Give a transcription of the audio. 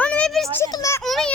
Hepiniz çıkın lan. Onun.